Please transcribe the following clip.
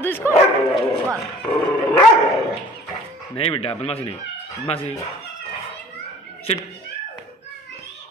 इसको। नहीं बेटा, बदमाशी नहीं, बदमाशी नहीं। सिट।